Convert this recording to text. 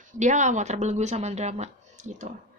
Dia nggak mau terbelenggu sama drama gitu.